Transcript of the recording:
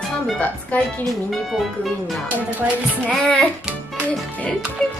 サン豚使い切りミニポークウインナー。これですね。